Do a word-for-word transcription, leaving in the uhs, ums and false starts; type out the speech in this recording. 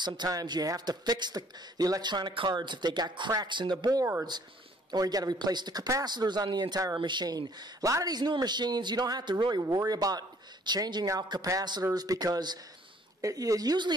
Sometimes you have to fix the, the electronic cards if they got cracks in the boards, or you gotta replace the capacitors on the entire machine. A lot of these newer machines, you don't have to really worry about changing out capacitors because it, it usually